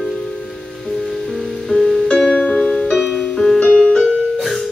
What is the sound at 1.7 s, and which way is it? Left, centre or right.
Music, centre.